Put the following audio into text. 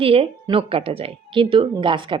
দিয়ে নখ কাটা যায়, কিন্তু গাছ কাটা।